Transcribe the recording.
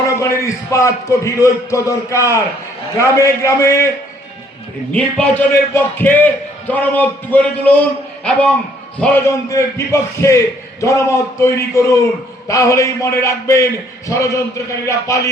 জনগণের ইস্পাত কঠিন ঐক্য দরকার। গ্রামে গ্রামে নির্বাচনের পক্ষে জনমত গড়ে তুলুন এবং ষড়যন্ত্রের বিপক্ষে জনমত তৈরি করুন। তাহলেই মনে রাখবেন ষড়যন্ত্রকারীরা পালিয়ে।